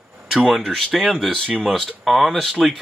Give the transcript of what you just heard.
To understand this, you must honestly